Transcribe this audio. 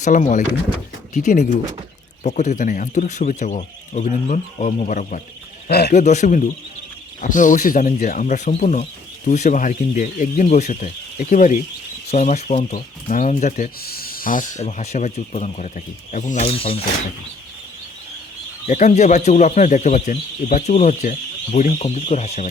আসসালামু আলাইকুম। TTN agro পক্ষ থেকে জানাই আন্তরিক শুভেচ্ছা ও অভিনন্দন ও মোবারকবাদ। প্রিয় দর্শকবিন্দু, আপনারা অবশ্যই জানেন যে আমরা সম্পূর্ণ তুষ এবং হারিকেন দিয়ে একদিন বয়সতে একেবারেই 6 মাস পর্যন্ত নানান জাতের হাঁস এবং হাঁসের বাচ্চা উৎপাদন করে থাকি এবং লালন পালন করে থাকি। এখন যে বাচ্চাগুলো আপনারা দেখতে পাচ্ছেন, এই বাচ্চাগুলো হচ্ছে বোর্ডিং কমপ্লিট করে হাঁসের বাচ্চা।